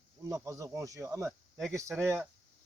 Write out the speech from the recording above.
Bundan fazla konuşuyor ama belki seneye.